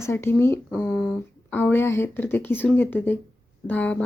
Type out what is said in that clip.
साठी मी आवळे आहेत तर ते खिसून घेते ते 10.